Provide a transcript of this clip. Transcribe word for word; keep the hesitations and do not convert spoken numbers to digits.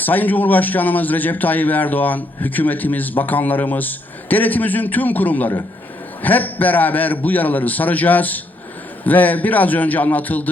Sayın Cumhurbaşkanımız Recep Tayyip Erdoğan, hükümetimiz, bakanlarımız, devletimizin tüm kurumları hep beraber bu yaraları saracağız ve biraz önce anlatıldı.